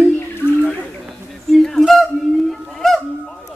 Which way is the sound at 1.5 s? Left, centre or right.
Centre.